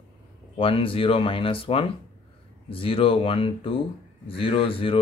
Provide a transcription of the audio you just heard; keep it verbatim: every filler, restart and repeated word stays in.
One zero minus one zero one two zero zero.